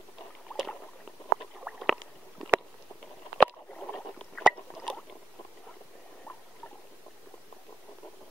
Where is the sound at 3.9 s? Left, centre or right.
Centre.